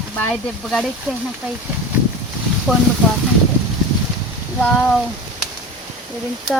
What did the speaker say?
Bye దెబ్బ గడిచ్చేసిన పైకి ఫోన్ల కోసం. వావ్, ఇది ఇంకా.